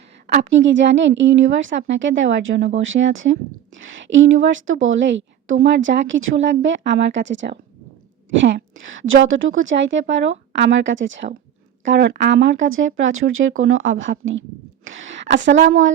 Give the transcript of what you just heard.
আপনি কি জানেন ইউনিভার্স আপনাকে দেওয়ার জন্য বসে আছে? ইউনিভার্স তো বলেই, তোমার যা কিছু লাগবে আমার কাছে চাও। হ্যাঁ, যতটুকু চাইতে পারো আমার কাছে চাও, কারণ আমার কাছে প্রাচুর্যের কোনো অভাব নেই। আসসালামু।